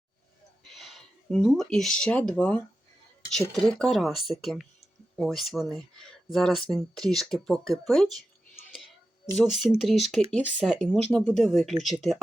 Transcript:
Ну і ще два чи три карасики. Ось вони. Зараз він трішки покипить, зовсім трішки, і все, і можна буде виключити.